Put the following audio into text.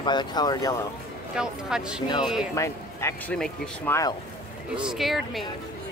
By the color yellow. Don't touch me. No, it might actually make you smile. You scared me.